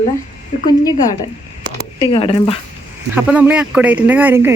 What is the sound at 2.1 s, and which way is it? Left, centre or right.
Speech, centre.